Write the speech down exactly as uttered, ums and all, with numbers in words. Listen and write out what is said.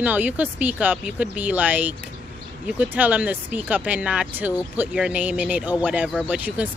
You know, you could speak up. You could be like, you could tell them to speak up and not to put your name in it or whatever, but you can.